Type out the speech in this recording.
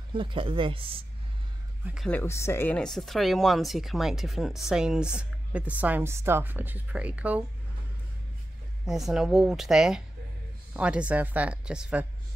Look at this, like a little city, and it's a 3-in-1, so you can make different scenes with the same stuff, which is pretty cool. There's an award there. I deserve that just for